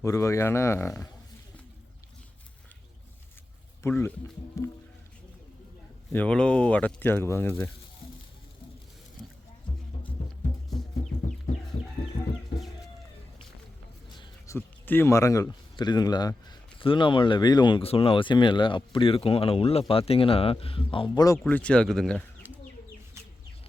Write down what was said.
ஒரு வகையான புல் எவ்வளோ அடர்த்தியாக இருக்குது பாருங்க இது. சுற்றி மரங்கள் தெரியுதுங்களா? திருவண்ணாமலையில் வெயில் உங்களுக்கு சொல்லணும் அவசியமே இல்லை, அப்படி இருக்கும். ஆனால் உள்ளே பார்த்தீங்கன்னா அவ்வளோ குளிர்ச்சியாக இருக்குதுங்க.